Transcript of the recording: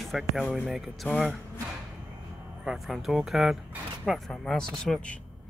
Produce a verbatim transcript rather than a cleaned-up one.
Perfect alloy mag tyre, right front door card, right front master switch.